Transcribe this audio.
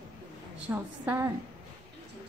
小三。